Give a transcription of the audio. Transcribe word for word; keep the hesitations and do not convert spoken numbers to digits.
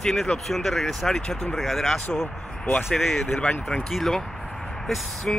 Tienes la opción de regresar y echarte un regaderazo o hacer eh, del baño tranquilo. Es un